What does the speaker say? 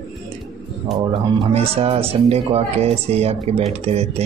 और हम हमेशा संडे को आके ऐसे ही आके बैठते रहते हैं।